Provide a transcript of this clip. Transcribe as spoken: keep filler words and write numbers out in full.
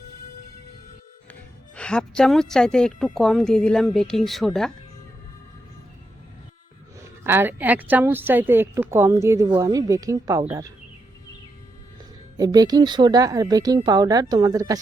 Half চামচ চাইতে একটু কম দিয়ে দিলাম বেকিং সোডা, আর এক চামচ চাইতে একটু কম দিয়ে দেবো আমি বেকিং পাউডার। এই বেকিং সোডা আর বেকিং পাউডার তোমাদের কাছে।